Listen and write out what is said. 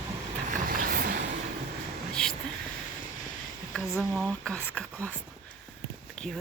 Така краса. Бачите, яка зимова казка класна. Такі.